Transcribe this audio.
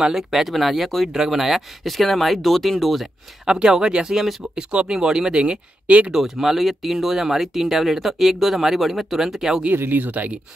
मान लो एक पैच बना दिया, कोई ड्रग बनाया जिसके अंदर हमारी 2-3 डोज है। अब क्या होगा, जैसे ही हम इसको अपनी बॉडी में देंगे, एक डोज, मान लो ये 3 डोज हमारी, 3 टैबलेट है, तो एक डोज हमारी बॉडी में तुरंत क्या होगी, रिलीज हो जाएगी।